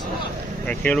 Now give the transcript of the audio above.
ખેડૂત.